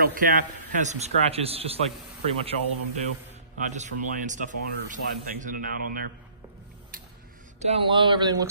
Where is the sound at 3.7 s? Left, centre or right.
Right.